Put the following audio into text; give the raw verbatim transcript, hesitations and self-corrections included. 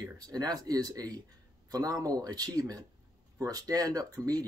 And that is a phenomenal achievement for a stand-up comedian.